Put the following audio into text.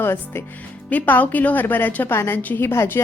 असते. मी पाव किलो हरभऱ्याच्या पानांची ही भाजी.